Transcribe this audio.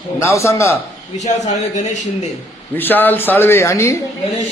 नाव सांगा. विशाल साळवे, गणेश शिंदे. विशाल साळवे आणि गणेश.